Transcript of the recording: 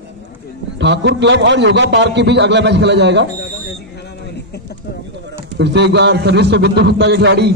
Thakur club और yoga park के बीच अगला मैच खेला जाएगा। फिर से एक बार सर्विस से बिंदु खत्ता के खिलाड़ी।